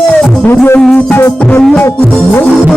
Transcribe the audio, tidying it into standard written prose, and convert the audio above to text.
মুরলী।